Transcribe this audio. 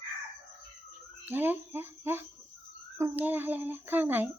แล้วแล้วแล้วแล้วแล้วข้างไหน